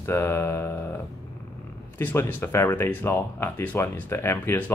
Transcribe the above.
This one is the Faraday's law. This one is the Ampere's law.